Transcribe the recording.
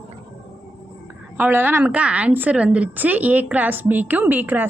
அவ்வளோதான், நமக்கு ஆன்சர் வந்துருச்சு. ஏ கிராஸ் பிக்கும் பி கிராஸ்.